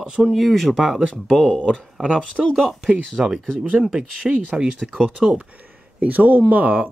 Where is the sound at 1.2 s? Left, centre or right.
Centre.